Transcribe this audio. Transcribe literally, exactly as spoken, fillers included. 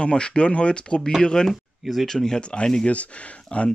Nochmal Stirnholz probieren. Ihr seht schon, hier hat es einiges an.